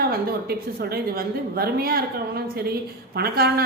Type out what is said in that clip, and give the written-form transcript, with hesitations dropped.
வந்து ஒரு டிப்ஸ் சொல்கிறேன். இது வந்து வறுமையாக இருக்கிறவங்களும் சரி, பணக்காரனாக.